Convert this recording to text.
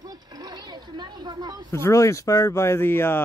It was really inspired by the